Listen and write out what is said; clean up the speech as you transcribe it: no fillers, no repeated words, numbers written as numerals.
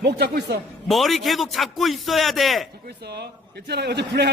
목 잡고 있어. 머리 계속 잡고 있어야 돼. 잡고 있어. 괜찮아. 어제 플레이.